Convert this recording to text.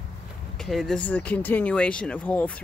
Okay, this is a continuation of hole 3.